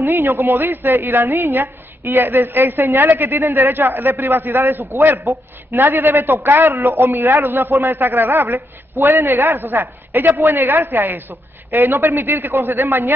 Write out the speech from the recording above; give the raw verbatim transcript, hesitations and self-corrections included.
Niños, como dice, y la niña, y eh, de, enseñarle que tienen derecho a, de privacidad de su cuerpo, nadie debe tocarlo o mirarlo de una forma desagradable, puede negarse, o sea, ella puede negarse a eso, eh, no permitir que cuando se estén bañando.